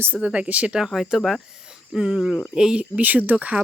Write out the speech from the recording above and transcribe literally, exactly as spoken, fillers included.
সুস্থতা থাকে, সেটা হয়তো বা এই বিশুদ্ধ খাবার।